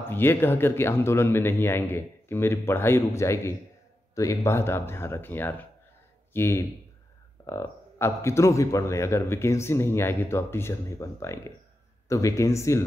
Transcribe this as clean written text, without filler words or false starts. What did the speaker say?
ये कह कर के आंदोलन में नहीं आएंगे कि मेरी पढ़ाई रुक जाएगी, तो एक बात आप ध्यान रखें यार कि आप कितनों भी पढ़ लें, अगर वैकेंसी नहीं आएगी तो आप टीचर नहीं बन पाएंगे। तो वैकेंसी।